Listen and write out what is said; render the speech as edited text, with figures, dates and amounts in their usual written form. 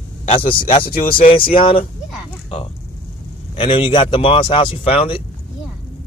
That's what you were saying, Sienna? Yeah. Oh. And then you got the Mars house, you found it? Yeah.